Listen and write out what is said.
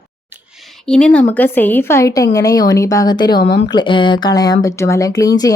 ഇനി നമുക്ക് സേഫായിട്ട് എങ്ങനെ യോനി ഭാഗത്തെ രോമം കളയാൻ പറ്റും അല്ലെങ്കിൽ ക്ലീൻ ചെയ്യാൻ.